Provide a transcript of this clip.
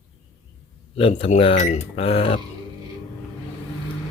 เริ่มทำงานครับ